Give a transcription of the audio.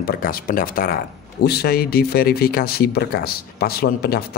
Berkas pendaftaran. Usai diverifikasi berkas, paslon pendaftar.